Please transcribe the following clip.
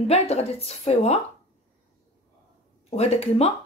من بعد غادي تصفيوها، وهذاك الماء.